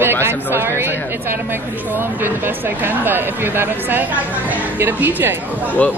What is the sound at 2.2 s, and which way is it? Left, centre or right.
Speech, right.